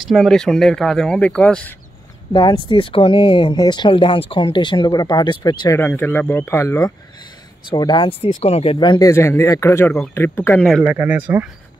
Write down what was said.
Memories ఉండేవి కాదేమో, because dance తీసుకొని నేషనల్ డ్యాన్స్ కాంపిటీషన్లో కూడా పార్టిసిపేట్ చేయడానికి వెళ్ళా భోపాల్లో. సో డ్యాన్స్ తీసుకొని ఒక అడ్వాంటేజ్ అయింది, ఎక్కడో చోటుకు ఒక ట్రిప్ కన్నా వెళ్ళా కనీసం.